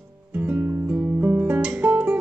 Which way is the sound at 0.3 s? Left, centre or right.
Right.